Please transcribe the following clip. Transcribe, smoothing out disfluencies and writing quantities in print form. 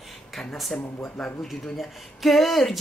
Karena saya membuat lagu judulnya Kerja.